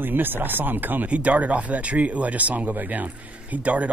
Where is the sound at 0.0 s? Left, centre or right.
Right.